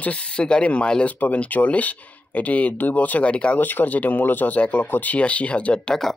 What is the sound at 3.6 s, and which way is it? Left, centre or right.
Speech, left.